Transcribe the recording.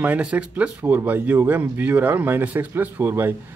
Minus x plus 4y, ये हो गया v बराबर minus x plus 4y।